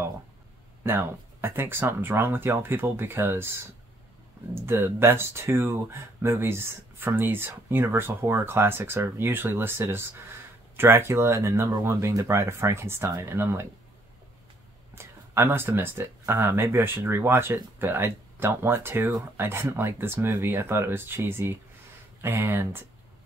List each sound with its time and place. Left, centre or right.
0.8 s speech: right
4.6 s speech: right
15.0 s speech: right